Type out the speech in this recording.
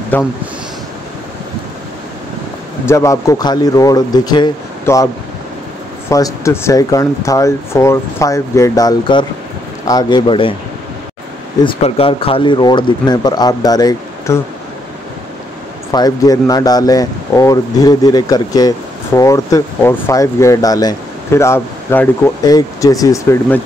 एकदम। जब आपको खाली रोड दिखे तो आप first, second, third, fourth, 5 gear डालकर आगे बढ़ें। इस प्रकार खाली रोड दिखने पर आप डायरेक्ट 5 गियर ना डालें और धीरे धीरे करके फोर्थ और 5 गियर डालें। फिर आप गाड़ी को एक जैसी स्पीड में।